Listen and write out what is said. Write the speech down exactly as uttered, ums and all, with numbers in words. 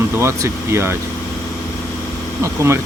двадцять п'ять. Ну, комер...